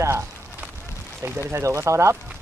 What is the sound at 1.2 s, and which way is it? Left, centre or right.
Speech, right.